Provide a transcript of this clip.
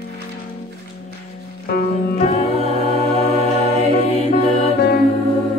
The light in the room.